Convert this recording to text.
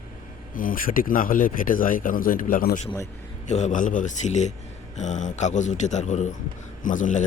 সঠিক না হলে ফেটে যায়, কারণ জয়েন্ট টেপ লাগানোর সময় এভাবে ভালোভাবে ছিলে কাগজ উঠে তারপর মাজন লাগে।